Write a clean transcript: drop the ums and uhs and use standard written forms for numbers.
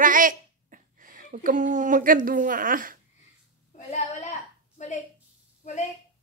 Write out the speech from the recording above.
Rae! Huwag kang magkandunga ah. Wala, wala. Balik. Balik.